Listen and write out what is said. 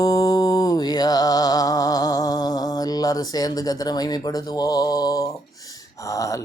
எல்லாரும் சேர்ந்து கர்த்தரை மகிமைப்படுத்துவோம்.